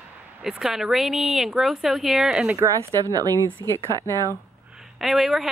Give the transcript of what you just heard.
It's kind of rainy and gross out here, and the grass definitely needs to get cut now. Anyway, we're